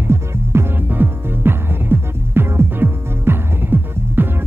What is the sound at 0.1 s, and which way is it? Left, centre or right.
Music, right.